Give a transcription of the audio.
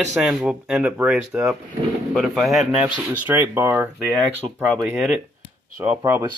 This end will end up raised up, but if I had an absolutely straight bar, the axe will probably hit it. So I'll probably